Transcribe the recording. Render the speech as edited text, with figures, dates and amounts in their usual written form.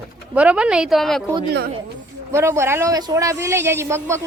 બરોબર ને? એ તો અમે ખુદ નો છે, બરોબર. હાલો, હવે સોડા પી લઈ જાજી બક બક.